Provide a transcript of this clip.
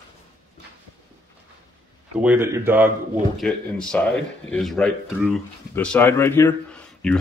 The way that your dog will get inside is right through the side right here. You